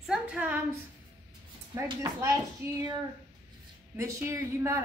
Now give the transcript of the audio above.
Sometimes, maybe this last year, this year, you might